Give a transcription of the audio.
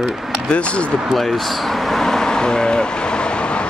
This is the place where